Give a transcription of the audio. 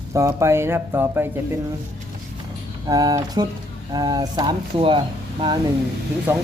ต่อไปนะครับต่อไปจะเป็น ชุด สามตัวมา1 ถึง 2